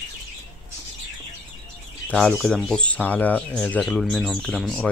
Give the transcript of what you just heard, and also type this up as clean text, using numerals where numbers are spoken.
تعالوا كده نبص على زغلول منهم كده من قريب.